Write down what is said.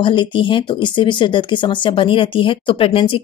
लेती हैं तो इससे भी सिर दर्द की समस्या बनी रहती है। तो प्रेगनेंसी।